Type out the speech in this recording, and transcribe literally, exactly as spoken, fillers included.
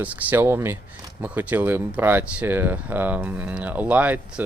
З Xiaomi ми хотіли брати е, ем, Light.